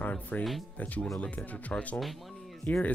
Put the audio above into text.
Time frame that you want to look at your charts on. Here is